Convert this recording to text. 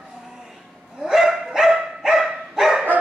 (no speech)